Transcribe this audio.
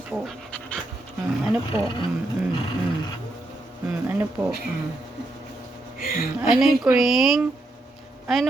Po? Ano po? Ano po? Ano yung kuring? Ano?